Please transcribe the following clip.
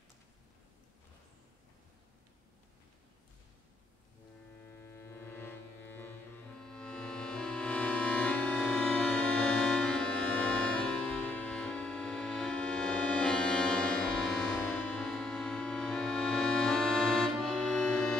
(no speech)